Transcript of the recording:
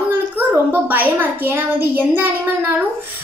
அவங்களுக்கு ரொம்ப பயமாக இருக்குது. ஏன்னா வந்து எந்த அனிமல்னாலும்.